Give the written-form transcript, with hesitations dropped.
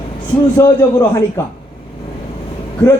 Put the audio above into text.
순서적으로 하니까.